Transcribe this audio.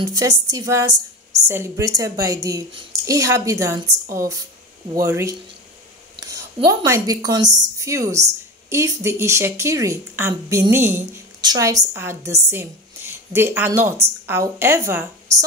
Festivals celebrated by the inhabitants of Warri. One might be confused if the Itsekiri and Benin tribes are the same. They are not, however.